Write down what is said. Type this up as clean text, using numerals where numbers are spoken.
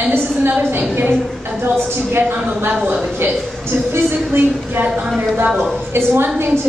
And this is another thing, getting adults to get on the level of a kid, to physically get on their level. It's one thing to